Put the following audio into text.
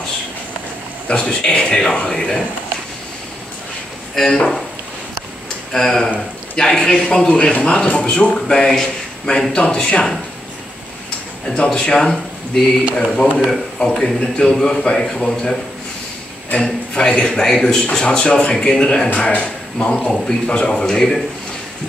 Was. Dat is dus echt heel lang geleden, hè? En ja, ik kwam toen regelmatig op bezoek bij mijn tante Sjaan. En tante Sjaan, die woonde ook in Tilburg, waar ik gewoond heb. En vrij dichtbij, dus ze had zelf geen kinderen en haar man, oom Piet, was overleden.